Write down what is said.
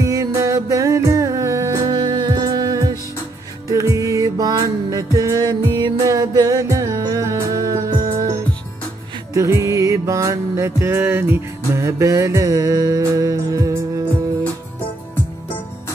ما بلاش تغيب عنا تاني، ما بلاش تغيب عنا تاني، ما بلاش.